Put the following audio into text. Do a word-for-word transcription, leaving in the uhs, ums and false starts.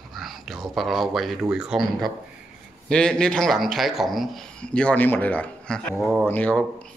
เดี๋ยวเราไปดูอีกห้องนึงครับ นี่นี่ทั้งหลังใช้ของยี่ห้อนี้หมดเลยเหรอฮะโอ้นี่เขา